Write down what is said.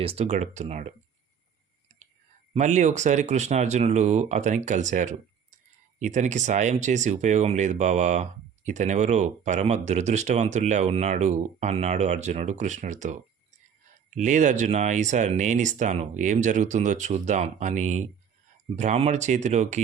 చేస్తూ గడుపుతున్నాడు. మళ్ళీ ఒకసారి కృష్ణార్జునులు అతనికి కలిశారు. ఇతనికి సాయం చేసి ఉపయోగం లేదు బావా, ఇతనెవరో పరమ దురదృష్టవంతుల్లా ఉన్నాడు అన్నాడు అర్జునుడు కృష్ణుడితో. లేదర్జున, ఈసారి నేనిస్తాను, ఏం జరుగుతుందో చూద్దాం అని బ్రాహ్మడి చేతిలోకి.